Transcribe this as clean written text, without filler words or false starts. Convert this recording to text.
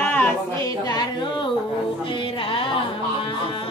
Si Daru Irama.